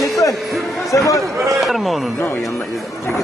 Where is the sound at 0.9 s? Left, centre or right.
Left.